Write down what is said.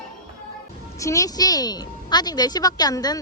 진희 씨, 아직 4시밖에 안 된.